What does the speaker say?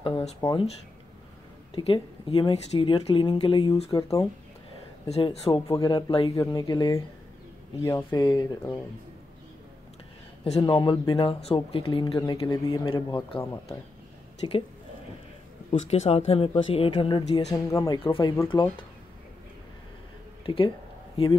Sponge, ठीक है। ये मैं एक्सटीरियर क्लीनिंग के लिए यूज़ करता हूँ, जैसे सोप वगैरह अप्लाई करने के लिए, या फिर जैसे नॉर्मल बिना सोप के क्लीन करने के लिए भी ये मेरे बहुत काम आता है, ठीक है। उसके साथ है मेरे पास ये 800 GSM का माइक्रोफाइबर क्लॉथ, ठीक है। ये भी।